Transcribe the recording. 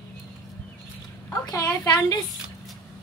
Okay, I found this.